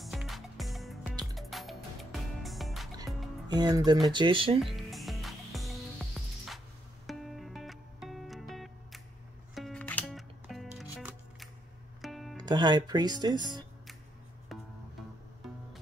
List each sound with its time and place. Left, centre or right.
0.0 s music: centre
3.4 s speech: centre
4.7 s music: centre
12.4 s speech: centre
14.5 s music: centre